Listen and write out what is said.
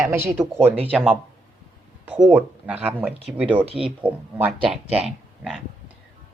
ไม่ใช่ทุกคนที่จะมา พูดนะครับ เหมือนคลิปวิดีโอที่ผมมาแจกแจงนะ